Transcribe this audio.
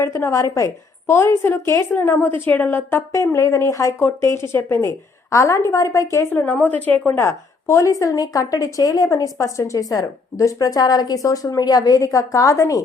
పెడుతున్న వారిపై పోలీసులు కేసులు నమోదు చేయడంలో తప్పేం లేదని హైకోర్టు తేల్చి చెప్పింది. అలాంటి వారిపై కేసులు నమోదు చేయకుండా పోలీసుల్ని కట్టడి చేయలేమని స్పష్టం చేశారు. దుష్ప్రచారాలకి సోషల్ మీడియా వేదిక కాదని.